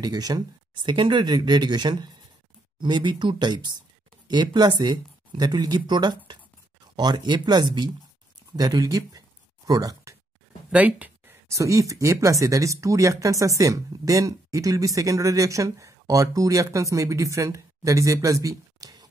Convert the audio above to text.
Equation. Second order rate equation may be two types: A plus A, that will give product, or A plus B, that will give product, right? So if A plus A, that is two reactants are same, then it will be second order reaction, or two reactants may be different, that is A plus B.